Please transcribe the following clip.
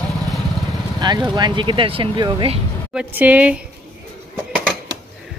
आज भगवान जी के दर्शन भी हो गए। बच्चे।